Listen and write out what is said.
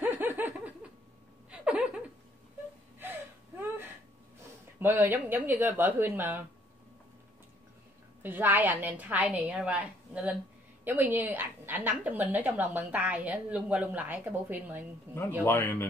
Mọi người giống như cái bộ phim mà Giant and Tiny á, right? Nên giống như ảnh nắm cho mình ở trong lòng bàn tay vậy, lung qua lung lại cái bộ phim mà Not Lion.